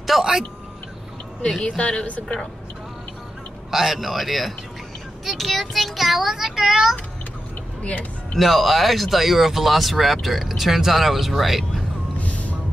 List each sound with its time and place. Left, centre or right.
0.0 s a sound: centre
1.6 s a woman's voice: left
3.7 s speech: centre
7.8 s speech: left
8.4 s speech: centre
12.2 s vehicle: left